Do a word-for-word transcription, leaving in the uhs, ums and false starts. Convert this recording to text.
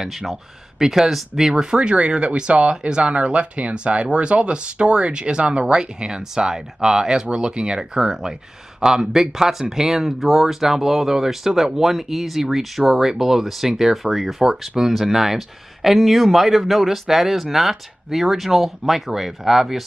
Because the refrigerator that we saw is on our left-hand side, whereas all the storage is on the right-hand side, uh, as we're looking at it currently. Um, big pots and pan drawers down below, though there's still that one easy reach drawer right below the sink there for your forks, spoons, and knives. And you might have noticed that is not the original microwave. Obviously,